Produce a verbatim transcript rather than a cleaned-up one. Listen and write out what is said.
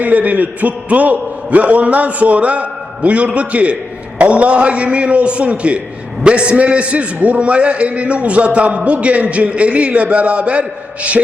Ellerini tuttu ve ondan sonra buyurdu ki, Allah'a yemin olsun ki besmelesiz hurmaya elini uzatan bu gencin eliyle beraber